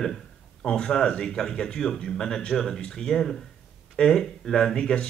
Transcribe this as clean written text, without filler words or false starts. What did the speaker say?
En phase et caricature du manager industriel, est la négation.